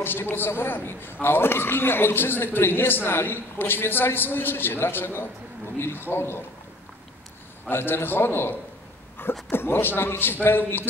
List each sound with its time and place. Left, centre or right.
0.0 s a man's voice: left
7.7 s a man's voice: left